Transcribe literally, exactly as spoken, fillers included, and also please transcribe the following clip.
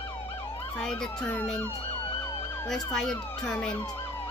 Fire determined. Where's fire determined?